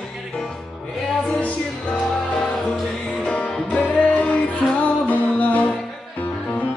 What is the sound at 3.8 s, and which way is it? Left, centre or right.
Music, centre.